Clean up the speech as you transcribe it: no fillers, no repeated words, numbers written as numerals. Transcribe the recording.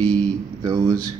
Those.